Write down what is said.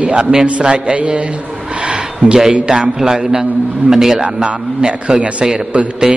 អត់មានស្រែកអីទេ និយាយតាមផ្លូវនឹងមនាលអានន្ទ អ្នកឃើញអាសេរពឹសទេ?